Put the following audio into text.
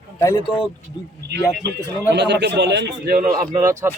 তাইলে তো ইয়াত মিলতেছে না। ওনারা ওনাদেরকে বলেন যে আপনারা ছাত্র।